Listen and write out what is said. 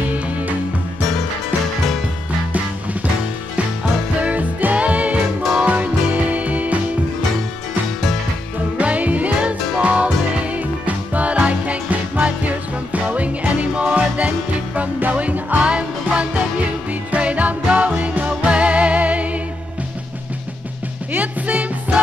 A Thursday morning, the rain is falling, but I can't keep my tears from flowing any more than keep from knowing I'm the one that you betrayed. I'm going away. It seems so.